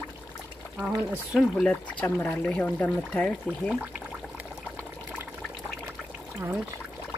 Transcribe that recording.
አሁን እሱን ሁለት ጨምራለሁ። ይሄው እንደምታዩት ይሄ አንድ።